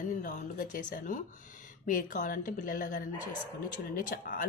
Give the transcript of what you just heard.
నేను రౌండ్గా చేశాను, మీరు కావాలంటే బిళ్ళలాగానైనా చేసుకోండి. చూడండి చాలా.